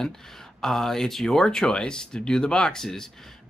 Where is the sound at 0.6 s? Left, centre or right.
Centre.